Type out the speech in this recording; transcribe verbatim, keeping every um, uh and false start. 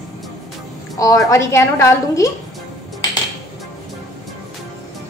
और ऑरिगेनो डाल दूंगी।